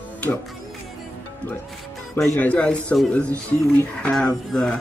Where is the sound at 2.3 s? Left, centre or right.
Centre.